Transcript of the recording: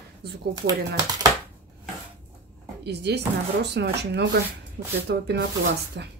закупорено. И здесь набросано очень много вот этого пенопласта.